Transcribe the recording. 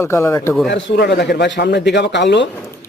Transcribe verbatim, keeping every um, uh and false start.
Colour একটা গরু। আর চূড়াটা দেখেন ভাই, সামনের দিকে আবার কালো।